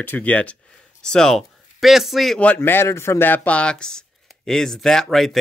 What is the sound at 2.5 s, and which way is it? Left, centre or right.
Speech, left.